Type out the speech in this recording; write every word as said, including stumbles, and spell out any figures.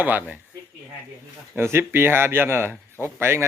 บาดนี่ สิบปีห้าเดือนก็ สิบปีห้าเดือนน่ะเขาไปไง